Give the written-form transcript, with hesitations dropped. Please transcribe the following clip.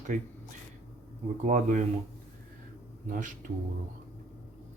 Викладуємо наш творог.